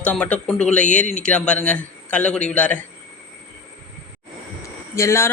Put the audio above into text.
மட்டும் கூண்டுக்குள்ளே ஏறி நிற்கிறான் பாருங்கள், கள்ளக்குடி உள்ளார. எல்லாரும்.